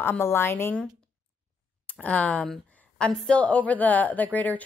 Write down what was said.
I'm aligning. I'm still over the greater